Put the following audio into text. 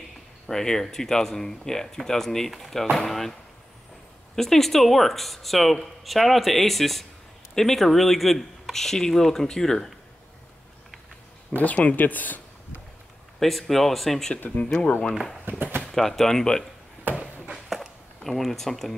Right here, 2000, yeah, 2008, 2009. This thing still works. So shout out to Asus. They make a really good shitty little computer. This one gets basically all the same shit that the newer one got done, but I wanted something.